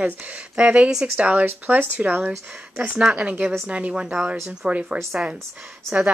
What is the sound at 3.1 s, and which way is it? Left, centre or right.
Speech, right.